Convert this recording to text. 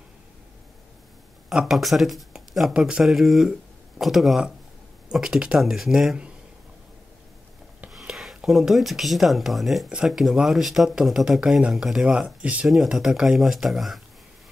圧迫されることが起きてきたんですね。このドイツ騎士団とはね、さっきのワールシュタットの戦いなんかでは一緒には戦いましたが、